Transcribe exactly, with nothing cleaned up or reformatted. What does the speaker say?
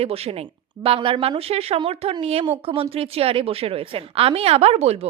বসে নেই, বাংলার মানুষের সমর্থন নিয়ে মুখ্যমন্ত্রীর চেয়ারে বসে রয়েছেন। আমি আবার বলবো।